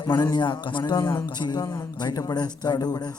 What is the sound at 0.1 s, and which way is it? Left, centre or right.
Speech, left.